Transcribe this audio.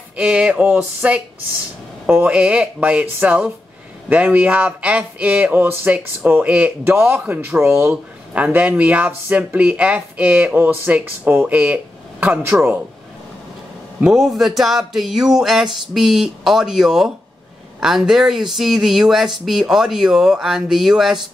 FA0608 by itself. Then we have FA0608 DAW control, and then we have simply FA0608 control. Move the tab to USB audio, and there you see the USB audio and the USB.